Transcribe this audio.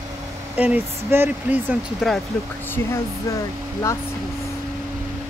And it's very pleasant to drive. Look, she has a glass roof.